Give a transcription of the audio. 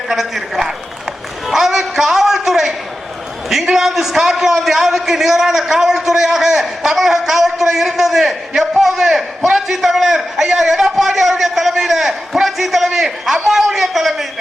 கடத்தி இருக்கிறார். அது காவல்துறை இங்கிலாந்து, ஸ்காட்லாந்து யாருக்கு நிகரான காவல்துறையாக தமிழக காவல்துறை இருந்தது. எப்போது? புரட்சி தமிழர் ஐயா எடப்பாடி அவருடைய தலைமையில, புரட்சி தலைவி அம்மாவுடைய தலைமையில.